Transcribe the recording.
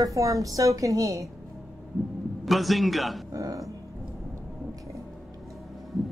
Formed, so can he. Bazinga. Okay.